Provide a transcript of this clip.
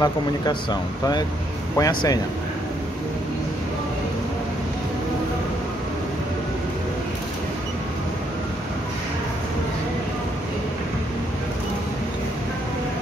Na comunicação. Então põe a senha.